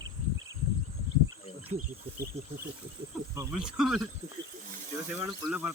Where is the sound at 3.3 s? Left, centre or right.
Centre.